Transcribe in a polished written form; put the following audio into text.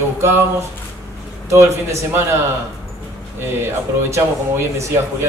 Buscábamos. Todo el fin de semana aprovechamos, como bien decía Julián,